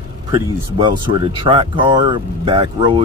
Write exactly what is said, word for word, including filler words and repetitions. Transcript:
Pretty well sorted track car, back row.